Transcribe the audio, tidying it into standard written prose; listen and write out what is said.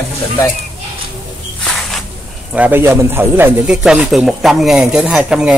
Định đây. Và bây giờ mình thử là những cái cân từ 100.000 cho đến 200.000.